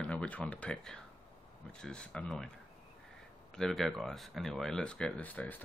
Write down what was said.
Don't know which one to pick, which is annoying. But there we go, guys. Anyway, let's get this day started.